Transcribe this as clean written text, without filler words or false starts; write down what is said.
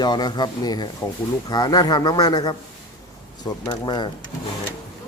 ยวนะครับนี่ฮะของคุณลูกค้าน่าทานมากๆนะครับ สดมากๆนะฮะ